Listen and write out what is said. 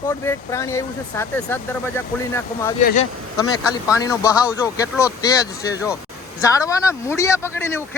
કોટ બે પ્રાણી આવ્યું છે. સાતે સાત દરવાજા ખોલી નાખવામાં આવ્યા છે. તમે ખાલી પાણીનો બહાવ જો, કેટલો તેજ છે. જો, ઝાડવાના મૂળિયા પકડીને.